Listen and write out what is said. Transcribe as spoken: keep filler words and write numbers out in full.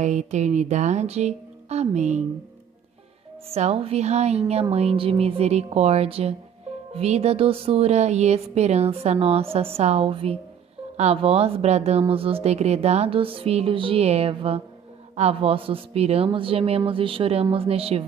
A eternidade. Amém. Salve, Rainha, Mãe de Misericórdia, vida, doçura e esperança nossa, salve. A vós bradamos os degredados filhos de Eva, a vós suspiramos, gememos e choramos neste